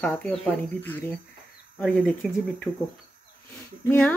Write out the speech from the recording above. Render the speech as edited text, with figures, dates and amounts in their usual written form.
खा के और पानी भी पी रहे हैं। और ये देखिए जी मिट्ठू को, मियाँ।